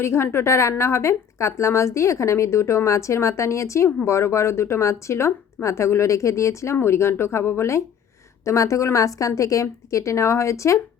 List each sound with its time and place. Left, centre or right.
0.0 s a woman's voice: left